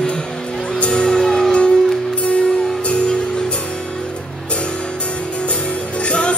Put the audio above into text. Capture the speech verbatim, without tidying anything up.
ขอ